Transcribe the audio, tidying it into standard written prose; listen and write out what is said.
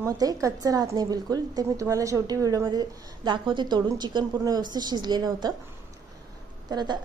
मग ते कच्चं राहत नाही बिलकुल. ते मी तुम्हाला शेवटी व्हिडिओमध्ये दाखवते तोडून. चिकन पूर्ण व्यवस्थित शिजलेलं होतं. तर आता.